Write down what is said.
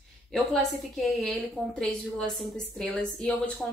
Eu classifiquei ele com 3,5 estrelas e eu vou te contar.